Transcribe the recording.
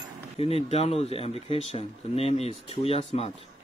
You need to download the application. The name is Tuya Smart.